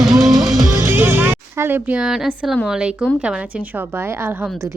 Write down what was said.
Hello everyone, আসসালামু আলাইকুম। কেমন আছেন সবাই? আলহামদুলিল্লাহ।